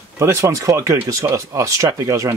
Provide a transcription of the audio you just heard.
But this one's quite good because it's got a strap that goes around.